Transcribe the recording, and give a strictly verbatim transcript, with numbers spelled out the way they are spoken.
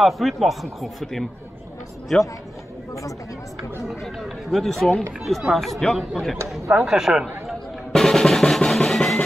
Ein Bild machen kann von dem. Ja. Würde ich sagen, es passt. Ja, okay. Dankeschön.